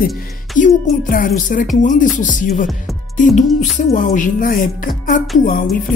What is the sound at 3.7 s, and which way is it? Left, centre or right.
Speech, left.